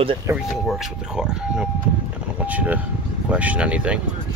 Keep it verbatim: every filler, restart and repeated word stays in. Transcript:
That everything works with the car. Nope, I don't want you to question anything.